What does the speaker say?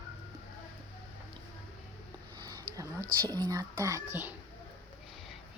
Los muab tshem li no tag ces.